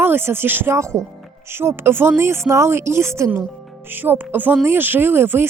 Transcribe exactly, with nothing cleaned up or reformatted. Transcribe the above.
Зі шляху, щоб вони знали істину, щоб вони жили в